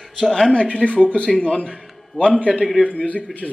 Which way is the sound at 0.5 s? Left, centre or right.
Left.